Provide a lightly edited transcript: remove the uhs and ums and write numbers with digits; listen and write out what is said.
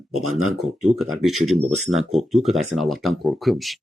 Babandan korktuğu kadar, bir çocuğun babasından korktuğu kadar sen Allah'tan korkuyor musun?